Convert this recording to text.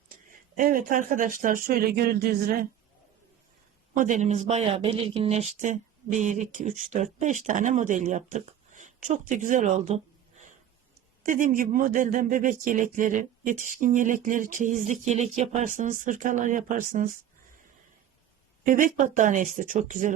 Evet arkadaşlar, şöyle görüldüğü üzere modelimiz bayağı belirginleşti. 1, 2, 3, 4, 5 tane model yaptık. Çok da güzel oldu. Dediğim gibi modelden bebek yelekleri, yetişkin yelekleri, çeyizlik yelek yaparsınız, hırkalar yaparsınız. Bebek battaniyesi de çok güzel.